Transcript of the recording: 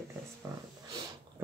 That spot.